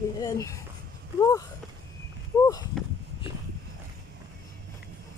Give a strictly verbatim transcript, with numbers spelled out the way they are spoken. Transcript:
Ayan. Woo! Woo!